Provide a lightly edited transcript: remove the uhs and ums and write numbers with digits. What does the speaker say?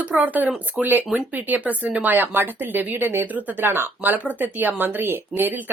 പ്രവർത്തകനും സ്കൂളിലെ മുൻ PTA പ്രസിഡന്റുമായ മഠത്തിൽ രവിയുടെ നേതൃത്വത്തിലാണ് മലപ്പുറത്തെത്തിയ മന്ത്രിയെ നേരിൽ.